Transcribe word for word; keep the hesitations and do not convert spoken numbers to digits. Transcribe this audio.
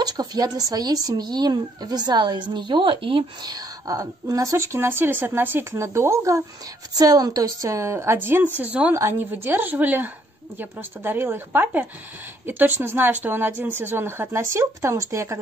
Я для своей семьи вязала из нее, и носочки носились относительно долго. В целом, то есть один сезон они выдерживали. Я просто дарила их папе, и точно знаю, что он один сезон их относил, потому что я когда